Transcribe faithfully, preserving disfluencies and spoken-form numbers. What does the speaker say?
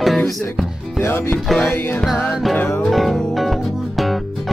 Music they'll be playing, I know.